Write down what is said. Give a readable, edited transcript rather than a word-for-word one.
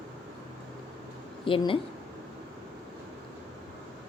என்ன?